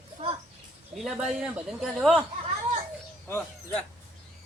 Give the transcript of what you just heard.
હા. લીલાબાઈ ને બધાને ક્યાં લેવો? હો, જા.